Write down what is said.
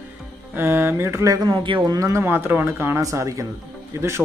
മീറ്ററിലേക്ക് നോക്കിയാൽ ഒന്നെന്ന് മാത്രമാണ് കാണാൻ സാധിക്കുന്നത്. ഇത്.